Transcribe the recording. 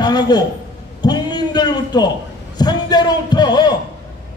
당하고 국민들부터 상대로부터.